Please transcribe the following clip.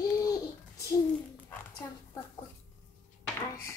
Ce-am făcut? Așa.